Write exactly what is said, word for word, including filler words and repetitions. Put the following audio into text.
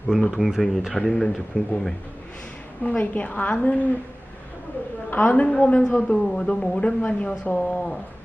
은우 동생이 잘 있는지 궁금해. 뭔가 이게 아는, 아는 거면서도 너무 오랜만이어서.